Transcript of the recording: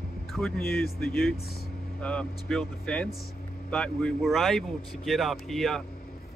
Couldn't use the utes to build the fence, but we were able to get up here.